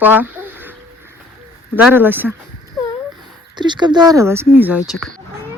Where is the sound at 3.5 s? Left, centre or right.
Centre.